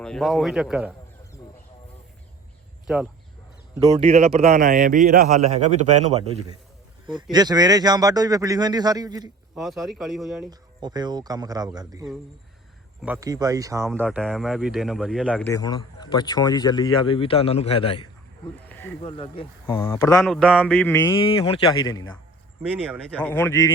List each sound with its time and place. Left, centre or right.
0.0 s speech: centre
2.8 s speech: centre
3.9 s a man's voice: right
9.6 s speech: centre
10.5 s a man's voice: centre
15.5 s speech: centre
18.7 s snake: centre
19.0 s speech: centre
23.1 s speech: centre